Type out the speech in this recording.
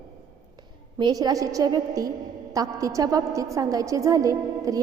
मेष राशीच्या व्यक्ती ताकदीच्या बाबतीत सांगायचे झाले तर.